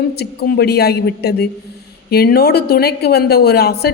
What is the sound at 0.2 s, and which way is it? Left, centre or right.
A woman's voice, left.